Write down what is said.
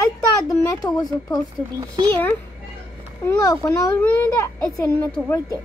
I thought the metal was supposed to be here. And look, when I was reading that, it said metal right there.